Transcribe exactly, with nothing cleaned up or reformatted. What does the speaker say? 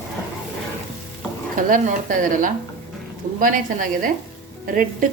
Colour ನೋಡ್ತಾ ಇದ್ದಾರಲ್ಲ, ತುಂಬಾ ಚೆನ್ನಾಗಿದೆ. ರೆಡ್.